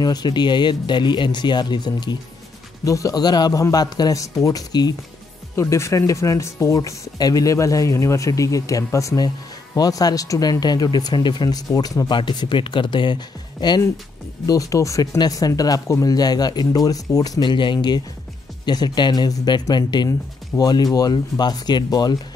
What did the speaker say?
University है ये Delhi NCR reason की। दोस्तों अगर अब हम बात करें स्पोर्ट्स की, तो different different sports available है यूनिवर्सिटी के कैंपस में। बहुत सारे स्टूडेंट हैं जो different different sports में पार्टिसिपेट करते हैं। एंड दोस्तों फिटनेस सेंटर आपको मिल जाएगा, इंडोर स्पोर्ट्स मिल जाएंगे जैसे tennis, badminton, volleyball, basketball.